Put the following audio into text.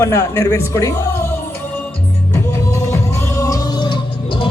ನೆರವೇರಿಸಿಕೊಡಿ.